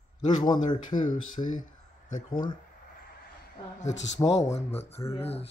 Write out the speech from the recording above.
There's one there too, see that corner? Uh-huh. It's a small one, but there it is.